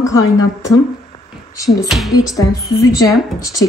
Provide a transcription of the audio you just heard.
Kaynattım. Şimdi süzgeçten süzeceğim çiçek.